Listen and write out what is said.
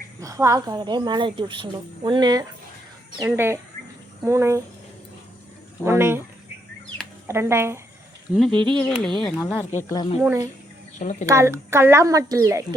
வாக்காடே மேலே ஏற்றி விட்டு சொல்லணும். 1 2 3 1 2. இன்னும் விடியவே இல்லையே, நல்லா இருக்கே கிளைமேட். 3. சொல்ல தெரியாது. கல்லாமட்டு இல்லை.